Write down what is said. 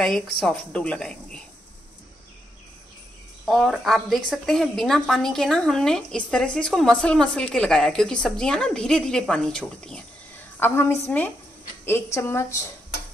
एक soft dough लगाएंगे। और आप देख सकते हैं बिना पानी के ना हमने इस तरह से इसको मसल मसल के लगाया, क्योंकि सब्जियां ना धीरे धीरे पानी छोड़ती हैं। अब हम इसमें 1 चम्मच